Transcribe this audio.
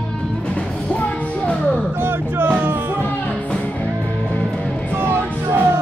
Torture! Torture! In France! Torture!